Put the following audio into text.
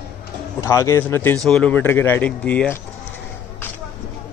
उठा के इसने 300 किलोमीटर की राइडिंग की है।